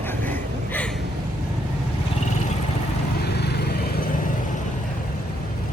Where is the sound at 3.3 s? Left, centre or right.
Left.